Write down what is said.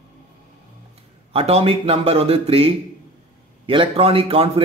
Atomic number வந்து 3, electronic.